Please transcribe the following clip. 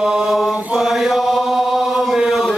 Foi, oh meu.